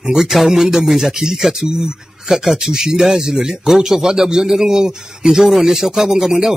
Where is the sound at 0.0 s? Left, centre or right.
Centre; by 2.0 s right.